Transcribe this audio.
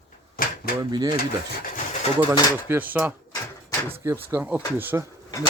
Gołębi nie widać. Pogoda nie rozpieszcza. Jest kiepska. Odchyl jeszcze.